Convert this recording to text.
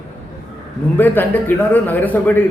മുമ്പേ തന്റെ കിണർ നഗരസഭയുടെ.